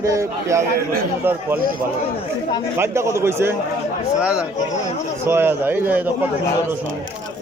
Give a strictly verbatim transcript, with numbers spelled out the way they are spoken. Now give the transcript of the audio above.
পেঁয়াজ রসুনটার কোয়ালিটি ভালো। বাইকটা কত কইছে? ছয় হাজার। ছয় হাজার। এই যে এটা কত সুন্দর রসুন।